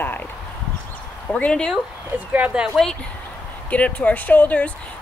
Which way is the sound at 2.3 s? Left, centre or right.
Centre.